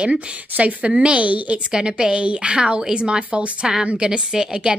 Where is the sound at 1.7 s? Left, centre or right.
Right.